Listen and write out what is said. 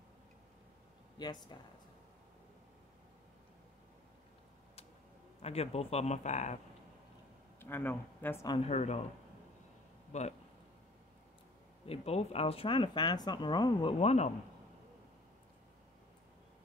Yes, guys. I give both of them a 5. I know, that's unheard of. But they both, I was trying to find something wrong with one of them.